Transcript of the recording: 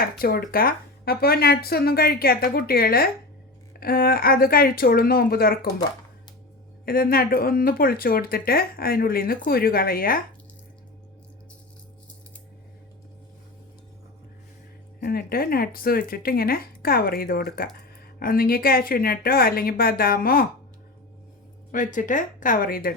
അരച്ചു കൊടുക്കുക. അപ്പോൾ നട്ട്സ് ഒന്നും കഴിക്കാത്ത കുട്ടികൾ അത് കഴിച്ചോളും നോമ്പ് തുറക്കുമ്പോൾ. ഇത് ഒന്ന് പൊളിച്ചു കൊടുത്തിട്ട് അതിനുള്ളിൽ നിന്ന് കുരു കളയുക. എന്നിട്ട് നട്ട്സ് വെച്ചിട്ട് ഇങ്ങനെ കവർ ചെയ്ത് കൊടുക്കുക. ഒന്നെങ്കിൽ കാഷ്യൂ നട്ടോ അല്ലെങ്കിൽ ബദാമോ വെച്ചിട്ട് കവർ ചെയ്തെടുക്കുക.